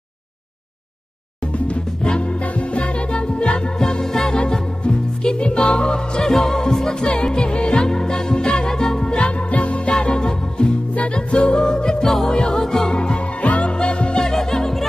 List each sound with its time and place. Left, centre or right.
2.0 s music: left; by 4.4 s centre
4.8 s music: left
7.3 s music: left
9.1 s music: left
10.0 s music: left
14.2 s music: centre